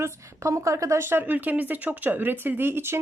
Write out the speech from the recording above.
Pamuk arkadaşlar ülkemizde çokça üretildiği için.